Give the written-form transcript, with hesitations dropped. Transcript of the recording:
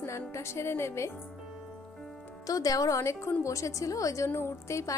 স্নানটা সেরে নেবে। তো দেওর অনেকক্ষণ বসেছিল, ওই জন্য উঠতেই।